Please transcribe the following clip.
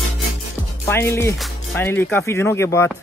Finally काफ़ी दिनों के बाद।